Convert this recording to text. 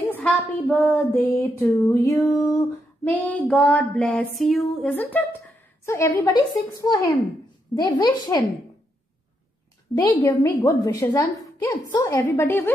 Happy birthday to you. May God bless you, isn't it? So everybody sings for him. They wish him. They give me good wishes and gifts. So everybody wishes.